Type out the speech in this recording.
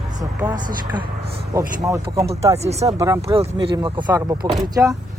Запасочка. В общем, мабуть, по комплектації все. Беремо прилад, міряємо лакофарбове покриття.